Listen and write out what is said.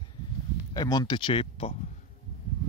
È Monte Ceppo.